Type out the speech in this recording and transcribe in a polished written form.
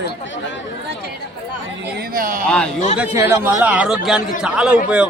యోగా చేయడం వల్ల ఆరోగ్యానికి చాలా ఉపయోగం.